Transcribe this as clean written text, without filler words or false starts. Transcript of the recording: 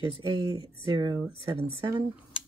Is A077.